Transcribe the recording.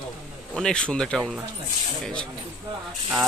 অনেক সুন্দর একটা ওড়না। এই যে। আর